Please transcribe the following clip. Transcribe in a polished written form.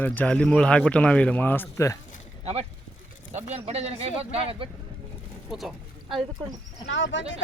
ಜಾಲಿ ಮುಳ್ಳು ಹಾಕ್ಬಿಟ್ಟು ನಾವಿಲ್ಲಿ ಮಸ್ತ್. ನಾವು.